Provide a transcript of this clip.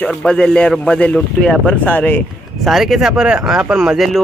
और मजे ले और मजे लूटते यहाँ पर सारे सारे के यहाँ पर मजे लो।